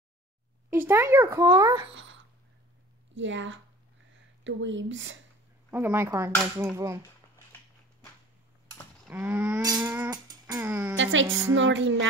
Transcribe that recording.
Is that your car? Yeah. The weebs. Look at my car, guys. Boom, boom. That's like snorting.